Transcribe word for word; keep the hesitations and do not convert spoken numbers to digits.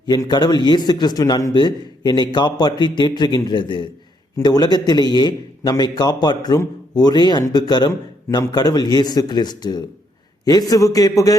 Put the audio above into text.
என் கடவுள் இயேசு கிறிஸ்துவின் அன்பு என்னை காப்பாற்றி தேற்றுகின்றது. இந்த உலகத்திலேயே நம்மை காப்பாற்றும் ஒரே அன்பு கரம் நம் கடவுள் இயேசு கிறிஸ்து. இயேசுவுக்கே புகழ்.